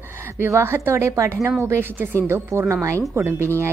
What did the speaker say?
വിവാഹത്തോടെ പഠനം ഉപേക്ഷിച്ച സിന്ധു പൂർണ്ണമായും കുടുംബിനിയായി.